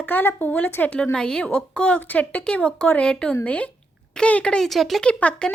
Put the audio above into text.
రకాల పువ్వుల చెట్లు ఉన్నాయి. ఒక్కో చెట్టుకి ఒక్కో రేటు ఉంది. ఇంకా ఇక్కడ ఈ చెట్లకి పక్కనే.